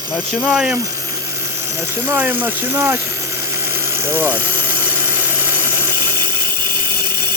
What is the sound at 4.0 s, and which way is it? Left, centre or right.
Speech, right.